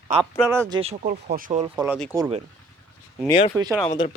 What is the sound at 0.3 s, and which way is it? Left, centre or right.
Speech, centre.